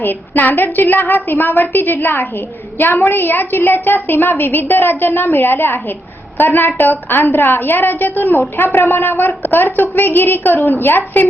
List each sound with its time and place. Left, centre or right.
0.0 s a woman's voice: left